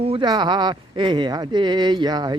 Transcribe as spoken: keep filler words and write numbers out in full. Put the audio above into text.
자 에야 데야.